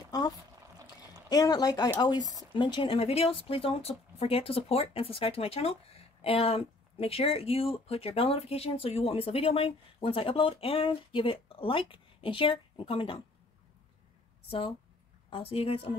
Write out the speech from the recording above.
Off. And like I always mention in my videos, please don't forget to support and subscribe to my channel. And make sure you put your bell notification so you won't miss a video of mine once I upload, and give it a like and share and comment down. So I'll see you guys on the